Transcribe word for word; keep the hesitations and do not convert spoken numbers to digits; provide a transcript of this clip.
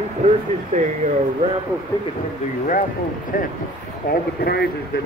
Purchased a uh, raffle ticket from the raffle tent. All the prizes that